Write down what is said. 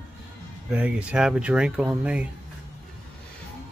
Vegas, have a drink on me.